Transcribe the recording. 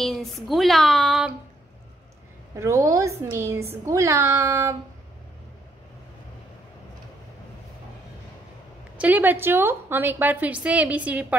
Means gulab. Rose means gulab. चलिए बच्चों, हम एक बार फिर से ABCD।